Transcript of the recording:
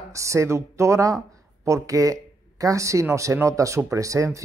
Seductora porque casi no se nota su presencia.